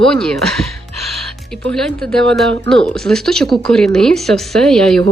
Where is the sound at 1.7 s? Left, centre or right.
Centre.